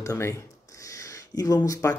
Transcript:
Também. E vamos para